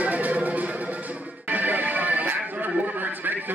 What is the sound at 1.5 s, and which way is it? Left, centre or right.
Music, right.